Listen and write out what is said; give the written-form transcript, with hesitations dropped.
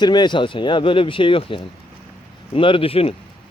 Bitirmeye çalışan ya böyle bir şey yok yani. Bunları düşünün.